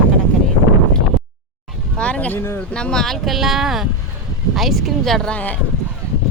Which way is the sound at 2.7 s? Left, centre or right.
Centre.